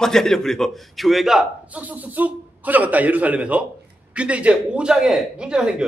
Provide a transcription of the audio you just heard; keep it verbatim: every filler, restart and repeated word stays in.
한마디 하려고 그래요. 교회가 쑥쑥쑥쑥 커져갔다, 예루살렘에서. 근데 이제 오 장에 문제가 생겨요.